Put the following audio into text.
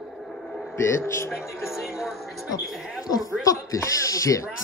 Bitch. Oh, fuck this shit.